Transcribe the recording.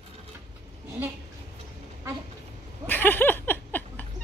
ले, आजा।